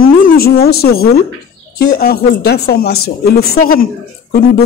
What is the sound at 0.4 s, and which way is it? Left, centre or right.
Speech, left.